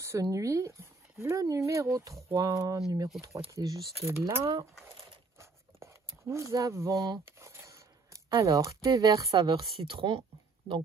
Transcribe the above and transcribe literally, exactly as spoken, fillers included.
Ce nuit, le numéro trois, numéro trois qui est juste là. Nous avons alors thé vert saveur citron. Donc